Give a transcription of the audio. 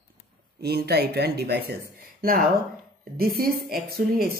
Intrauterine devices. Now this is actually a